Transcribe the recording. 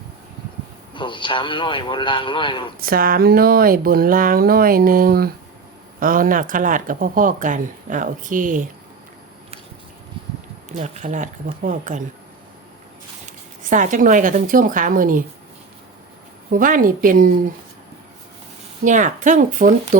สามน้อยบนล่างน้อยหนึ่ง สามน้อยบนล่างน้อยหนึ่ง เอาหนักขลาดกับพ่อๆกัน โอเค หนักขลาดกับพ่อๆกัน สาจักหน่อยกับท่านผู้ชมขามือนี่ หมู่บ้านนี่เป็น ยากเทิงฝนต